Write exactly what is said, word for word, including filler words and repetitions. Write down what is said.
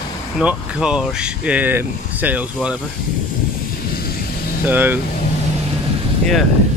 Not car um, sales, whatever. So, yeah.